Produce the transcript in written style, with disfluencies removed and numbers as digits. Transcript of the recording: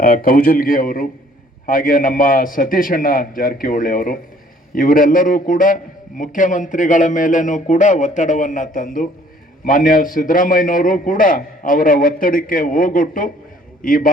ಕೌಜಲ್ಗಿ ಅವರು, ಹಾಗೆ ನಮ್ಮ ಸತೀಶಣ್ಣ ಜಾರಕಿಹೊಳಿ ಅವರು, ಇವರೆಲ್ಲರೂ ಕೂಡ ಮುಖ್ಯಮಂತ್ರಿಗಳ ಮೇಲೇನೂ ಕೂಡ ಒತ್ತಡವನ್ನು ತಂದು, ಮಾನ್ಯ ಸಿದ್ದರಾಮಯ್ಯನವರು ಕೂಡ ಅವರ ಒತ್ತಡಕ್ಕೆ ಓಗೊಟ್ಟು ಈ.